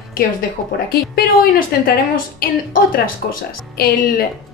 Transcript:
Que os dejo por aquí. Pero hoy nos centraremos en otras cosas. El